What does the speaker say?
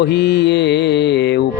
হিয়ে।